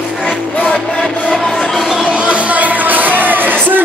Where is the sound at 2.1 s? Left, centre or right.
Right.